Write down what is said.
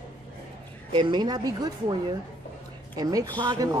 It may not be good for you. It may clog an